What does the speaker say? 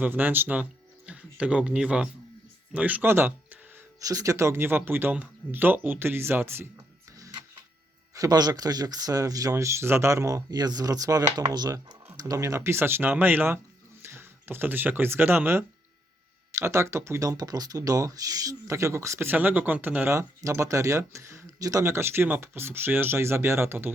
Wewnętrzna tego ogniwa. No i szkoda. Wszystkie te ogniwa pójdą do utylizacji. Chyba że ktoś chce wziąć za darmo i jest z Wrocławia, to może do mnie napisać na maila. To wtedy się jakoś zgadamy. A tak to pójdą po prostu do takiego specjalnego kontenera na baterię, gdzie tam jakaś firma po prostu przyjeżdża i zabiera to do